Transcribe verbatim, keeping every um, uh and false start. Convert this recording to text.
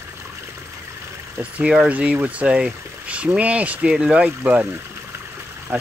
As T R Z would say, smash that like button. I